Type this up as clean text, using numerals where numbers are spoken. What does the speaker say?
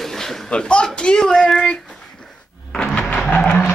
Fuck you, Eric!